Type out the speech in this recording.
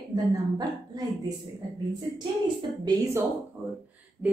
The number like this way. That means 10 is the base of our